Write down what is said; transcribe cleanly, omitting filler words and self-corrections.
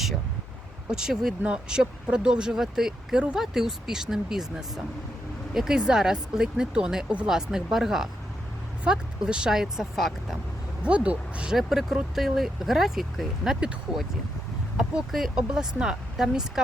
Очевидно, щоб продовжувати керувати успішним бізнесом, який зараз ледь не тоне у власних боргах, факт лишається фактом. Воду вже прикрутили, графіки на підході. А поки обласна та міська